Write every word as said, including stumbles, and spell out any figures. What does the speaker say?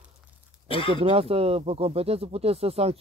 Adică dumneavoastră, pe competență, puteți să sancționați.